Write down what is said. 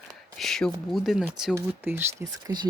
Що буде на цьому тижні? Скажіть.